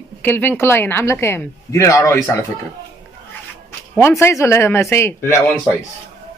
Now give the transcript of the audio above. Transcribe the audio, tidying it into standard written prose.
كالفن كلاين عامله كام؟ دي للعرايس على فكرة. One size ولا مقاسات؟ لا، one size.